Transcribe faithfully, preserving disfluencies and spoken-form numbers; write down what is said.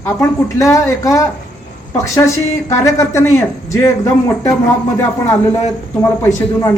आपण कुठल्या एका पक्षाशी कार्यकर्ते नाही आहेत जे एकदम मोठ्या मॉबमध्ये आपण आलेलो आहेत, तुम्हाला पैसे देऊन आणले.